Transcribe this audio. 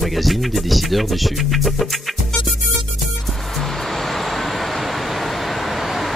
Magazine des décideurs du Sud.